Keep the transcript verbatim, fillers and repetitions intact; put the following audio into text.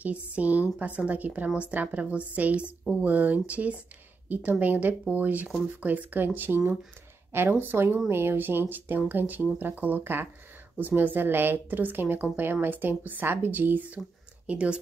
Que sim, passando aqui pra mostrar pra vocês o antes e também o depois de como ficou esse cantinho. Era um sonho meu, gente, ter um cantinho pra colocar os meus eletros. Quem me acompanha há mais tempo sabe disso. E Deus